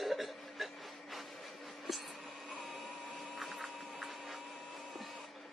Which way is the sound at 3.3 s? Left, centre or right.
Centre.